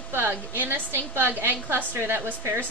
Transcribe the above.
Bug in a stink bug egg cluster that was parasitized.